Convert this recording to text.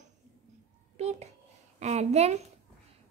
Beep. Add them.